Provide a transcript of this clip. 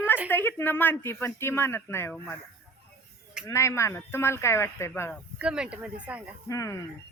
मस्त हितनं मानती, पण ती मानत नाही हो मला. नाही मानत. तुम्हाला काय वाटतंय बघा. कमेंट मध्ये सांगा. हम्म.